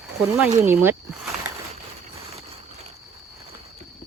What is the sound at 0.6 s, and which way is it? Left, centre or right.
Speech, centre.